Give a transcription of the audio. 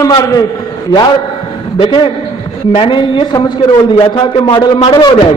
मार दे। यार देखें, मैंने ये समझ के रोल दिया था कि मॉडल मॉडल हो जाएगा।